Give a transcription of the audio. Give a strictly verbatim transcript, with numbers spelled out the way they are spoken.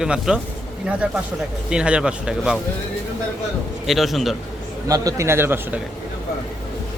মাত্র তিন হাজার পাঁচশো টাকা। তিন হাজার পাঁচশো টাকা। বাও, এটাও সুন্দর, মাত্র তিন হাজার পাঁচশো টাকায়।